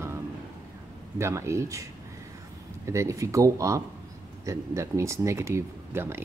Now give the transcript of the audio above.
gamma H. And then if you go up, then that means negative gamma.